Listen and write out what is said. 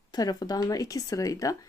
Tarafı da alma iki sırayı da.